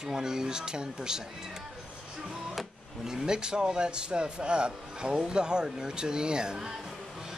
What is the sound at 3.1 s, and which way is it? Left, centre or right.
Speech, centre.